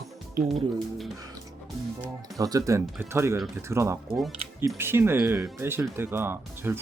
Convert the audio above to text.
각도를 조금 더. 어쨌든 배터리가 이렇게 드러났고 이 핀을 빼실 때가 제일